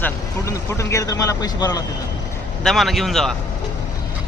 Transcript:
चल, फुटून फुटून गेले तर मला पैसे भरावे लागतील. दमानं घेऊन जावा.